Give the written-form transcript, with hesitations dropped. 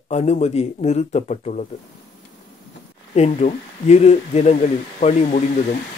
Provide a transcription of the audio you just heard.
அனுமதி நிறுத்தப்பட்டுள்ளது என்றும், இரு தினங்களில் பணி முடிந்ததும்.